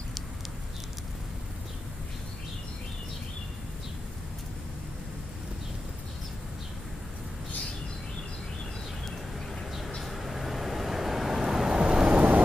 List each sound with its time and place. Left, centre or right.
9.7 s vehicle: centre
11.8 s vehicle: right
12.2 s vehicle: right